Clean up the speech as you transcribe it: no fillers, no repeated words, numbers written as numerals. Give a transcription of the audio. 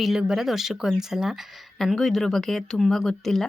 ಇಲ್ಲಿಗೆ ಬರೋದು ವರ್ಷಕ್ಕೊಂದ್ಸಲ. ನನಗೂ ಇದ್ರ ಬಗ್ಗೆ ತುಂಬ ಗೊತ್ತಿಲ್ಲ.